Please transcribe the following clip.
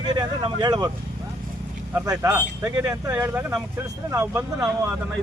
ತೆಗೀರಿ ಅಂದರೆ ನಮ್ಗೆ ಹೇಳ್ಬೋದು, ಅರ್ಥ ಆಯ್ತಾ? ತೆಗೀರಿ ಅಂತ ಹೇಳಿದಾಗ ನಮ್ಗೆ ತಿಳಿಸಿದ್ರೆ ನಾವು ಬಂದು ನಾವು ಅದನ್ನು.